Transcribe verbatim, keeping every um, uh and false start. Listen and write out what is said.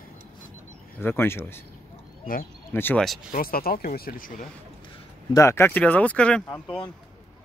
Закончилась. Да? Началась. Просто отталкиваюсь или что, да? Да, как тебя зовут, скажи? Антон.